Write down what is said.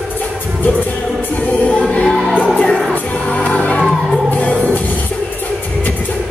Eu quero tchu, eu quero tchá, eu quero.